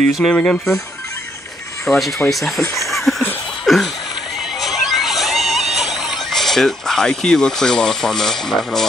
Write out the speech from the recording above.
Username again, Finn? The Legend 27. It high key looks like a lot of fun though, I'm not gonna lie.